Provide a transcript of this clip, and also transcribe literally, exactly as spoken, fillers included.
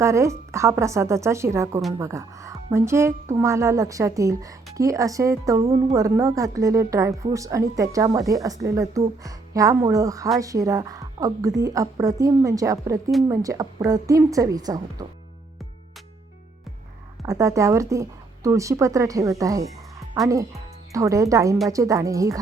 प्रकारे हा प्रसादाचा शिरा करून बघा, म्हणजे तुम्हाला लक्षात येईल की असे तळून वरनं घातलेले ड्रायफ्रूट्स आणि त्याच्यामध्ये असलेलं तूप ह्यामुळं हा शिरा अगदी अप्रतिम म्हणजे अप्रतिम म्हणजे अप्रतिम चवीचा होतो. आता त्यावरती तुळशीपत्र ठेवत आहे आणि थोडे डाळिंबाचे दाणेही घाल.